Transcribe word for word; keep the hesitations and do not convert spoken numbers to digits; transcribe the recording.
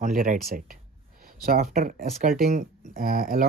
Only right side. So after auscultating uh, along.